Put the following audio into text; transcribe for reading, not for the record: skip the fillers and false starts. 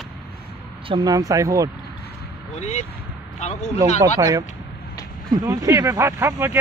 ชำนาญสายโหด โอ้นี่ ลงปลอดภัยครับ โดนขี้ไปพัดครับเมื่อกี้